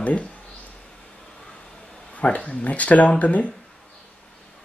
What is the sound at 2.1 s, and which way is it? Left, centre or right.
Speech, left.